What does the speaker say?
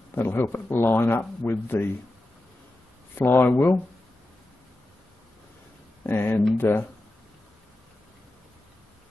That'll help it line up with the flywheel, and